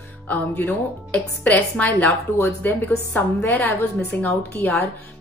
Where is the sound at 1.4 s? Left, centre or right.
Left.